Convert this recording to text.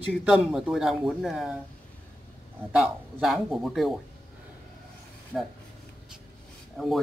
Trung tâm mà tôi đang muốn tạo dáng của một cây ổi. Đây, em ngồi.